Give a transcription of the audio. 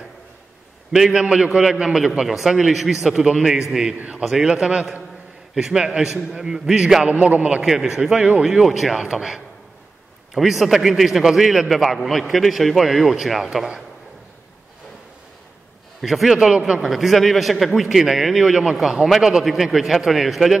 Még nem vagyok öreg, nem vagyok nagyon szenilis, vissza tudom nézni az életemet, és vizsgálom magammal a kérdést, hogy vajon jól csináltam-e. A visszatekintésnek az életbe vágó nagy kérdése, hogy vajon jól csináltam-e. És a fiataloknak, meg a tizenéveseknek úgy kéne élni, hogy ha megadatik neki, hogy 70 éves legyen,